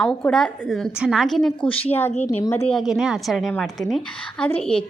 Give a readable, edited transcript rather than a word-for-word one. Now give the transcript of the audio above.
ನಾವು ಕೂಡ ಚೆನ್ನಾಗಿಯೇ ಖುಷಿಯಾಗಿ ನೆಮ್ಮದಿಯಾಗಿಯೇ ಆಚರಣೆ ಮಾಡ್ತೀನಿ. ಆದರೆ.